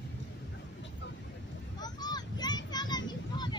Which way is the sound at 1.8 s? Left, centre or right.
Centre.